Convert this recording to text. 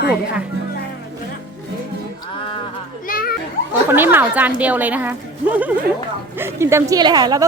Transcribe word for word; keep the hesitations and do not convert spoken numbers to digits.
หลุมค่ะ โอ้คนนี้เหมาจานเดียวเลยนะคะ กินเต็มที่เลยค่ะเราต้อง